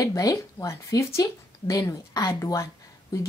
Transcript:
By 150, then we add 1. We